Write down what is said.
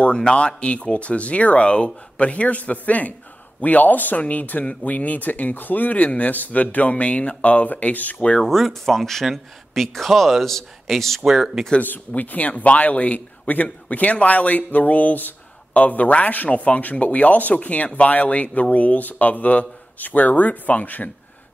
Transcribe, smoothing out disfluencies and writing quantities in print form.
Or not equal to 0. But here's the thing. We also need to include in this the domain of a square root function because we can't violate the rules of the rational function, but we also can't violate the rules of the square root function.